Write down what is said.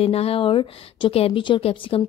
लेना है और जो कैबेज और कैप्सिकम।